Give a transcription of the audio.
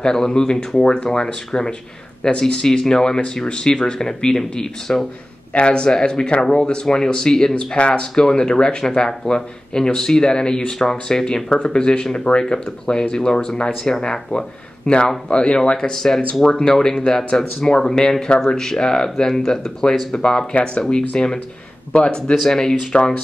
Pedal and moving towards the line of scrimmage as he sees no MSU receiver is going to beat him deep. So as we kind of roll this one, you'll see Iddon's pass go in the direction of Akpla, and you'll see that NAU strong safety in perfect position to break up the play as he lowers a nice hit on Akpla. Now, like I said, it's worth noting that this is more of a man coverage than the plays of the Bobcats that we examined, but this NAU strong